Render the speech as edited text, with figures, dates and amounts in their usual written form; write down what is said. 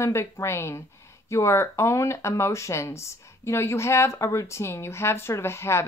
Limbic brain, your own emotions. You know, you have a routine, you have sort of a habit.